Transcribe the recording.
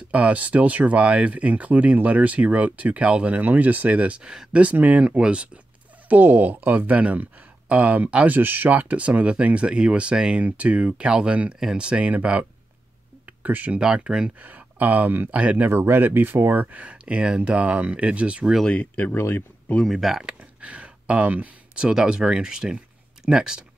still survive, including letters he wrote to Calvin. And let me just say this. This man was full of venom. I was just shocked at some of the things that he was saying to Calvin and saying about Christian doctrine. I had never read it before, and it really blew me back. So that was very interesting. Next.